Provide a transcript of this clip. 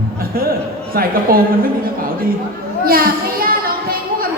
เออใส่กระโปรงมันไม่มีกระเป๋าดี อยากให้ย่าร้องเพลงคู่กับ